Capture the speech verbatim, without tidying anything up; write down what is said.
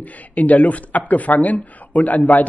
in der Luft abgefangen und an weitere